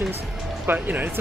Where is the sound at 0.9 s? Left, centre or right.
Right.